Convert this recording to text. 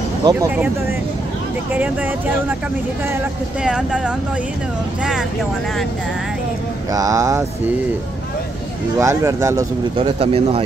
¿Cómo? Yo queriendo desear una camiseta de las que usted anda dando ahí, de don Sergio Volante. Ah, sí. Igual, ¿verdad? Los suscriptores también nos ayudan.